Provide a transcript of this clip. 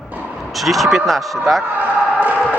30-15, tak?